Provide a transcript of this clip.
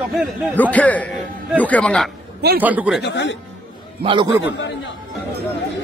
Luke, Luke Maŋar. Pan Dukure. Malo Kulubul.